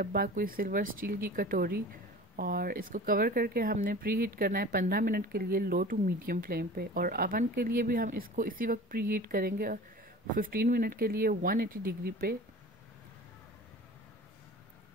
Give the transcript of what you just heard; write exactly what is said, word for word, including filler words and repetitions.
डब्बा, कोई silver steel की कटोरी, और इसको कवर करके हमने प्री हीट करना है पंद्रह मिनट के लिए लो to medium flame पे। और ओवन के लिए भी हम इसको इसी वक्त प्री हीट करेंगे फिफ्टीन मिनट के लिए one eighty degree पे।